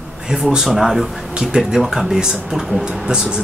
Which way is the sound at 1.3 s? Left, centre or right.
Centre.